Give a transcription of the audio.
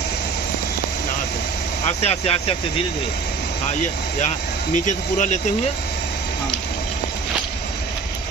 यहाँ से आस्ते आस्ते आस्ते आस्ते धीरे धीरे। हाँ, ये यहाँ नीचे से पूरा लेते हुए। हाँ।